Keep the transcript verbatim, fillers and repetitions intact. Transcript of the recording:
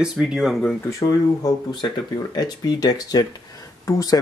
This video I'm going to show you how to set up your H P DeskJet two seven.